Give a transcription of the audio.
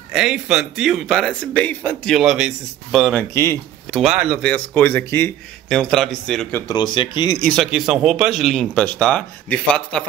É infantil? Parece bem infantil. Lavei esses panos aqui. Toalha, lavei as coisas aqui. Tem um travesseiro que eu trouxe aqui. Isso aqui são roupas limpas, tá? De fato, tá.